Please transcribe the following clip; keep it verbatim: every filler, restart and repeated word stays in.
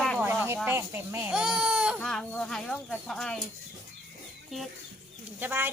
บ่อยเฮ็ดแป้งเต็มแม่เลย ห่างก็ให้ลงกระทาย สบาย.